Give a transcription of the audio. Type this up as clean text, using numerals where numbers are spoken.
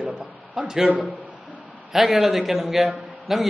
ಅಂತ ಹೇಳಬೇಕು. ಹೇಗೆ ಹೇಳೋದಕ್ಕೆ ನಮಗೆ?